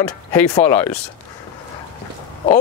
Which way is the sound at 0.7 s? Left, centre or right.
Centre.